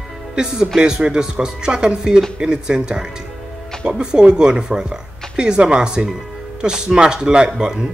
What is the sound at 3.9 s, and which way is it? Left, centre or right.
Speech, right.